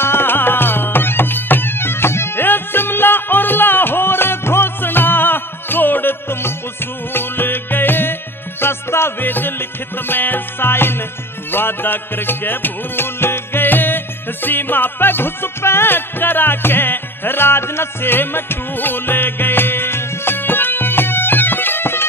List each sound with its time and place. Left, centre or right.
0.0 s music: left